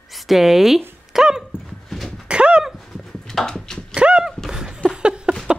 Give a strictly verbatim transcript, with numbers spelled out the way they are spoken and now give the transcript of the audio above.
Stay. Come. Come. Come.